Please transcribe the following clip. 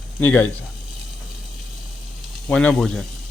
निघायचा. वनभोजन.